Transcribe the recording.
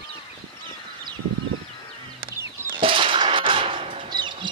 (no speech)